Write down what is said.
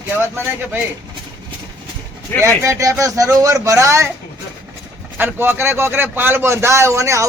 કહેવત મને કે ભાઈ, ટેપે ટેપે સરોવર ભરાય અને કોકરે કોકરે પાલ બંધાય. અને.